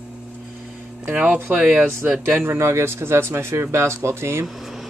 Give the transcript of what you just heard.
And I'll play as the Denver Nuggets because that's my favorite basketball team.